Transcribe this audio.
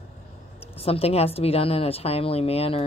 Something has to be done in a timely manner.